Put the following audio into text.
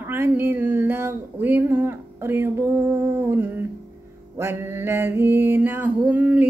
'anil laghwi mu'ridun. Walladzina hum.